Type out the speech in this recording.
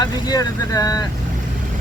டிராஃபிக்கே எடுத்துட்டேன்.